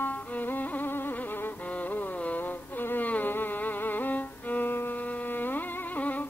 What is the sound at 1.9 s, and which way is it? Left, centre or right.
Insect, left.